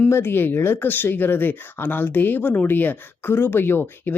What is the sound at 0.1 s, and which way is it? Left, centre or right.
Speech, left.